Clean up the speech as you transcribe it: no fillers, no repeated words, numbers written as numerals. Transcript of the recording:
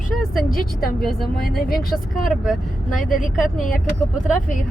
Przestań, dzieci tam wiozę, moje największe skarby. Najdelikatniej jak tylko potrafię ich.